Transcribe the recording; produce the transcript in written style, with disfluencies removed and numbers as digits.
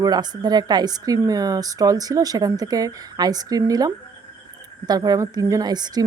রাস্তার ধারে একটা ice cream stall ছিল, সেখান থেকে আইসক্রিম নিলাম। তারপরে আমরা তিনজন আইসক্রিম।